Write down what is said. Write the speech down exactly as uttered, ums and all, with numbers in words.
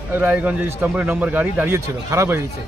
রায়গঞ্জ ইসলামপুরের নম্বর গাড়ি দাঁড়িয়েছিল, খারাপ হয়ে গেছে।